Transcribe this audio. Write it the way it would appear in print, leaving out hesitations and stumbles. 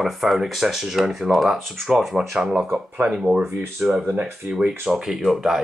Of phone accessories or anything like that, subscribe to my channel. I've got plenty more reviews to do over the next few weeks, so I'll keep you updated.